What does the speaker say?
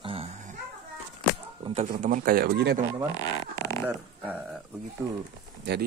Nah, bentar teman-teman, kayak begini teman-teman, standar begitu. Jadi.